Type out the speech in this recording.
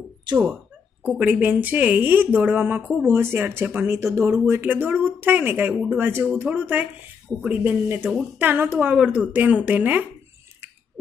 જુઓ, કુકડીબેન છે એ દોડવામાં ખૂબ હોશિયાર છે, પણ એ તો દોડવું એટલે દોડવું જ થાય ને, કાંઈ ઉડવા જેવું થોડું થાય. કુકડીબેનને તો ઉડતા નહોતું આવડતું, તેનું તેને.